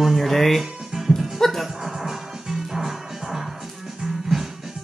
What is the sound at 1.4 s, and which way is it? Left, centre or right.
Music, centre.